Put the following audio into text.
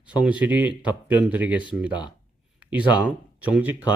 성실히 답변 드리겠습니다. 이상 정직한.